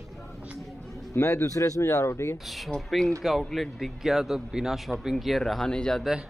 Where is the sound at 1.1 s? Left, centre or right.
Left.